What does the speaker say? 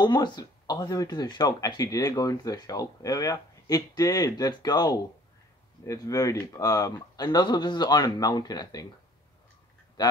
Almost all the way to the Shulk. Actually, did it go into the Shulk area? It did! Let's go! It's very deep. And also this is on a mountain, I think.